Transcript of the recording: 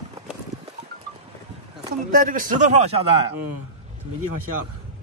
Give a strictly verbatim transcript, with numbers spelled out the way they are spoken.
怎么在这个石头上下蛋呀？嗯，没地方下了。